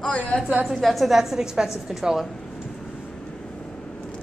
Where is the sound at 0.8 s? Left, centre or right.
Centre.